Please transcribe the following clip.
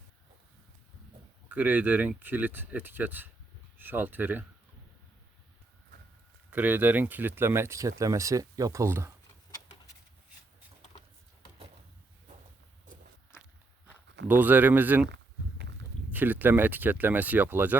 Grader'in kilit etiket şalteri. Grader'in kilitleme etiketlemesi yapıldı. Dozerimizin kilitleme etiketlemesi yapılacak.